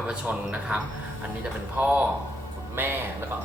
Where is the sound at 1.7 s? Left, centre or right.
Right.